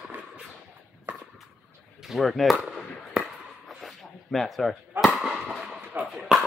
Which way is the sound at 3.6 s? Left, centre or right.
Centre.